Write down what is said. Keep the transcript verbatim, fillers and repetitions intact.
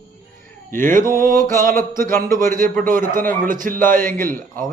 ഏതോ കാലത്ത് കണ്ടു പരിചയപ്പെട്ട ഒരുത്തനെ വിളിച്ചില്ല എങ്കിൽ അവൻ.